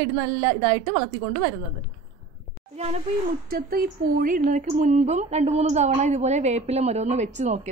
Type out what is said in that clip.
ചെടി നല്ല ഇതായിട്ട് വളർത്തിക്കൊണ്ട് വരുന്നത്. ഞാനിപ്പോൾ ഈ മുറ്റത്ത് ഈ പൂഴി ഇടുന്നതിന് മുൻപും 2-3 തവണ ഇതുപോലെ വേപ്പില മരം ഒന്ന് വെച്ച് നോക്കി.